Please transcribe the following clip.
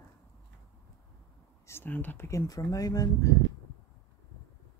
Stand up again for a moment.